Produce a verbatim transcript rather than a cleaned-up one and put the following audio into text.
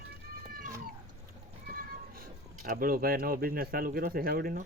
આ બળુભાઈ નવો બિઝનેસ ચાલુ કર્યો છે હેવડીનો.